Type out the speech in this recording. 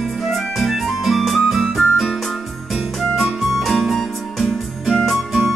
(no speech)